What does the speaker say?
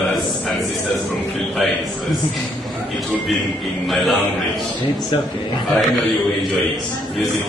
And sisters from Philippines, because it will be in my language. It's okay. But I know you will enjoy it. Music.